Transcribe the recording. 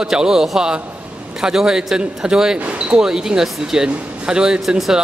角落的话，它就会过了一定的时间，它就会侦测。